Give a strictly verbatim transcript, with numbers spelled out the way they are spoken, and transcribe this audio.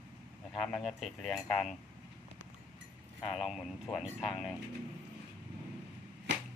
นะครับ มันจะติดเรียงกัน อ่าลองหมุนส่วนอีกทางหนึ่ง